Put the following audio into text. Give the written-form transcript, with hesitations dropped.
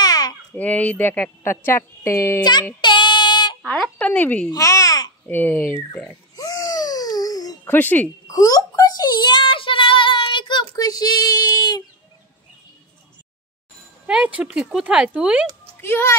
এই দেখ একটা চারটে। চারটে। আর একটা নিবি? হ্যাঁ। এই দেখ, খুশি? খুব খুশি। ইয়া সোনা বাবা, আমি খুব খুশি। এই ছুটকি, কোথায় তুই? কি?